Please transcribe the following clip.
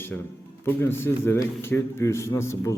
Bugün sizlere kilit büyüsü nasıl bozulur?